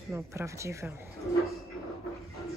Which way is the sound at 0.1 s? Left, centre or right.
Centre.